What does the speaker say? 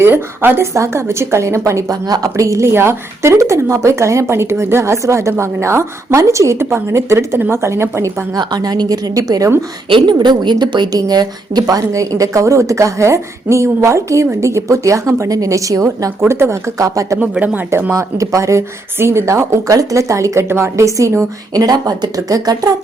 அதை சாக்கா வச்சு கல்யாணம் பண்ணிப்பாங்க. அப்படி இல்லையா திருட்டுத்தனமா போய் கல்யாணம் பண்ணிட்டு வந்து ஆசீர்வாதம் வாங்கினா மன்னிச்சு ஏத்துப்பாங்கன்னு திருட்டுத்தனமா கல்யாணம் பண்ணிப்பாங்க. ஆனா நீங்க ரெண்டு பேரும் என்னை விட உயர்ந்து போயிட்டீங்க. இங்க பாருங்க, இந்த கௌரவத்துக்காக நீ உன் வாழ்க்கையை வந்து எப்போ தியாகம் பண்ண நினைச்சியோ நான் கொடுத்த வாக்க காப்பாத்தாம விட மாட்டேமா. இங்க பாரு, சீனு தான் உன் கழுத்துல தாலி கட்டுவான். டே சீனு, என்னடா பாத்துட்டு இருக்க, கட்டுறா.